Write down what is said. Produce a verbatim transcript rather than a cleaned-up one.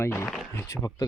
नाही आहे. ह्याची फक्त.